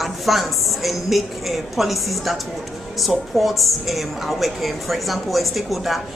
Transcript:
Advance and make policies that would support our work. For example, a stakeholder